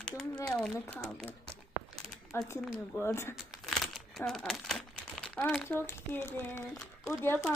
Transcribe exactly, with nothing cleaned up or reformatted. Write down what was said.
Ve onu kaldı. Açılmıyor bu arada. Ha, açtım. Aa, çok şirin. Bu diğer.